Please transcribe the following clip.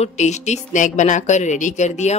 Tasty snack बनाकर ready कर दिया।